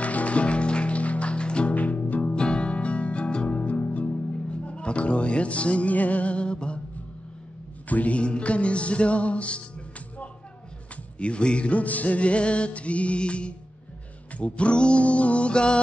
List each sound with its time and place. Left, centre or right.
0.0 s music: left
1.7 s music: left
2.3 s music: left
7.9 s music: left
8.2 s music: left
11.1 s music: left